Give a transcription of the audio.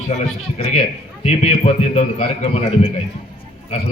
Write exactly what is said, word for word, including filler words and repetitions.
ಶಾಲಾ ಶಿಕ್ಷಕರಿಗೆ T B F ವತಿಯಿಂದ ಒಂದು ಕಾರ್ಯಕ್ರಮ ನಡೀಬೇಕಾಯಿತು. ಆ.